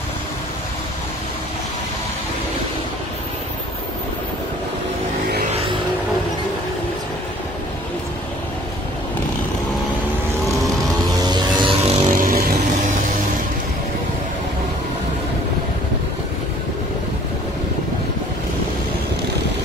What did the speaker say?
(no speech)